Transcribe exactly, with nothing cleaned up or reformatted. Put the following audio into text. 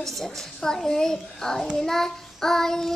six, are you eight, are you nine, are you